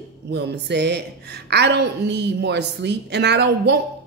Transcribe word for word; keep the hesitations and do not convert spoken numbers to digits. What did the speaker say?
Wilma said. I don't need more sleep, and I don't want